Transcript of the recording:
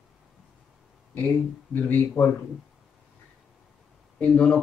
A will be equal to, इन दोनों।